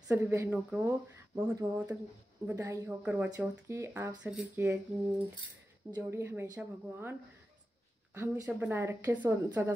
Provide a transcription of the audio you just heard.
सभी बहनों को बहुत बहुत बधाई हो करवा चौथ की। आप सभी की जोड़ी हमेशा भगवान हमेशा बनाए रखे, सदा।